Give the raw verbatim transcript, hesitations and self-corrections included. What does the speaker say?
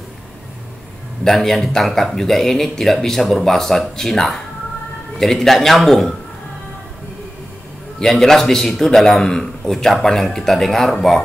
Dan yang ditangkap juga ini tidak bisa berbahasa Cina, jadi tidak nyambung. Yang jelas di situ dalam ucapan yang kita dengar bahwa